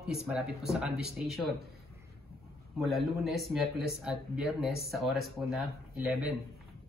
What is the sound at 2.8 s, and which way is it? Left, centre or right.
A man's voice, centre.